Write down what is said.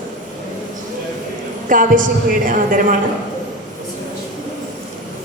കാവ്യശിഖയുടെ ആദരമാണ്.